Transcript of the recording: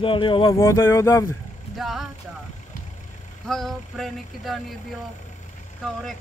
Da li ova voda je odavde? Da, da. Pa pre neki dan je bilo kao reka.